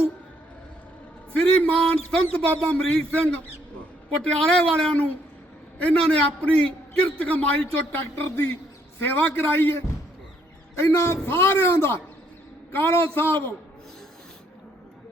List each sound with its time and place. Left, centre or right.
1.3 s a man's voice: centre
7.9 s a man's voice: left